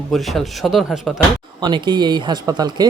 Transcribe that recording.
বরিশাল সদর হাসপাতাল। অনেকেই এই হাসপাতালকে